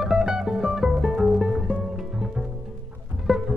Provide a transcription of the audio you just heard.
(no speech)